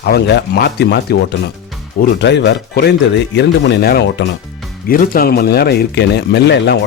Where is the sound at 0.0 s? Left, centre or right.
Left.